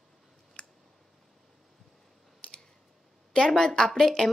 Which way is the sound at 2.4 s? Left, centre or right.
Left.